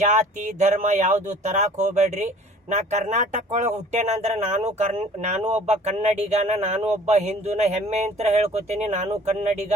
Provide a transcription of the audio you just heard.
ಜಾತಿ ಧರ್ಮ ಯಾವುದು ತರಾಕ್ ಹೋಗ್ಬೇಡ್ರಿ. ನಾ ಕರ್ನಾಟಕ ಒಳಗೆ ಹುಟ್ಟೇನಂದ್ರ ನಾನು ಒಬ್ಬ ಕನ್ನಡಿಗನ, ನಾನು ಒಬ್ಬ ಹಿಂದೂನ, ಹೆಮ್ಮೆ ಅಂತ ಹೇಳ್ಕೊತೀನಿ. ನಾನು ಕನ್ನಡಿಗ.